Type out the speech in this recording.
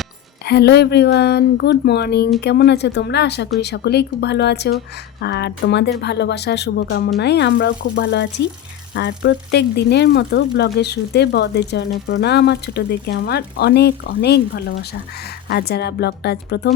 Hello everyone, good morning. কেমন আছো তোমরা? আশা করি সকলেই খুব ভালো আছো। আর তোমাদের ভালোবাসা শুভকামনায় আমরাও খুব ভালো আছি। আর প্রত্যেক দিনের মতো ব্লগের শুরুতে বড়দের চরণে প্রণাম আর ছোটোদেরকে আমার অনেক অনেক ভালোবাসা। আর যারা ব্লগটা আজ প্রথম